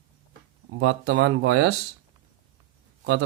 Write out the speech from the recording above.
বর্তমান বয়স কত?